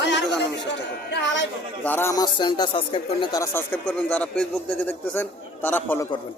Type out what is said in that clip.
জানানোর চেষ্টা করবেন। যারা আমার চ্যানেলটা সাবস্ক্রাইব করেন তারা সাবস্ক্রাইব করবেন, যারা ফেসবুক থেকে দেখতেছেন তারা ফলো করবেন।